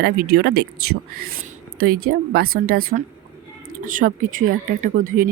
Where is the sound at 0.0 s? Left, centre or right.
Right.